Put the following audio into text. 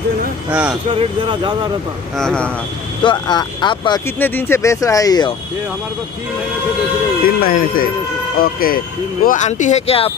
हाँ। उसका रेट जरा ज्यादा रहता। हाँ। तो आप कितने दिन से बेच रहा है ये? ये हमारे पास 3 महीने से बेच रहे हैं। 3 महीने से। ओके। वो आंटी है क्या?